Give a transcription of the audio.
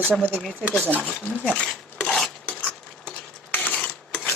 त्याच्यामध्ये घ्यायचं त्याच्यामध्ये तुम्ही घ्या.